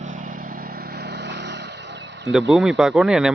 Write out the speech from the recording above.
இந்த பூமி பார்க்கணும் என்னை.